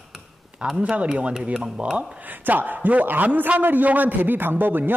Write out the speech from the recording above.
암상을 이용한 대비 방법. 자, 요 암상을 이용한 대비 방법은요.